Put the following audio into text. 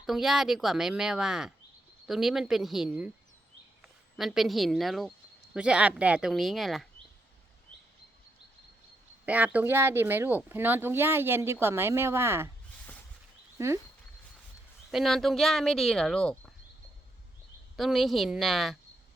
ตรงหญ้าดีกว่าไหมแม่ว่า ตรงนี้มันเป็นหิน มันเป็นหินนะลูก หนูจะอาบแดดตรงนี้ไงล่ะ ไปอาบตรงหญ้าดีไหมลูก ไปนอนตรงหญ้าเย็นดีกว่าไหมแม่ว่า หืม ไปนอนตรงหญ้าไม่ดีเหรอลูก ตรงนี้หินนะ